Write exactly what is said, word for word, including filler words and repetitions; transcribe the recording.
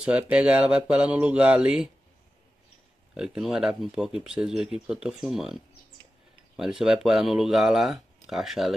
Você vai pegar ela, vai pôr ela no lugar ali. Aqui não vai dar pra um pouco aqui pra vocês verem aqui porque eu tô filmando. Mas você vai pôr ela no lugar lá, encaixar ela.